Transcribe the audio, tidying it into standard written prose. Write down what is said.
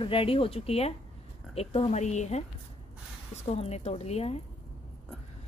Ready हो चुकी है। एक तो हमारी ये है, इसको हमने तोड़ लिया है।